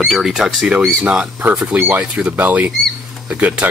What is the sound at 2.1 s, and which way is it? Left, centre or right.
Speech, centre.